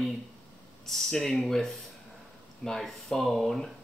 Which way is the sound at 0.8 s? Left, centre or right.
Centre.